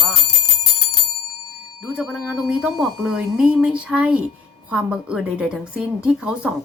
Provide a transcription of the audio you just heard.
ดูจากพลังงานตรงนี้ต้องบอกเลยนี่ไม่ใช่ความบังเอิญใด ๆ ทั้งสิ้นที่เขาส่อง